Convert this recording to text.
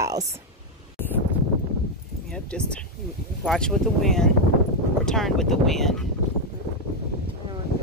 House. Yep, just watch with the wind, or turn with the wind.